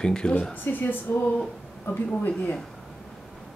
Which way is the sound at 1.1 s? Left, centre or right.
Left.